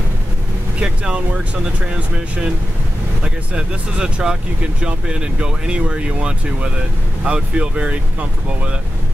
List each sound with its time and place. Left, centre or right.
0.7 s speech: centre
3.5 s speech: centre